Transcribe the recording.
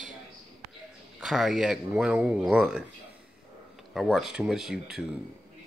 Kayak 101. I watch too much YouTube.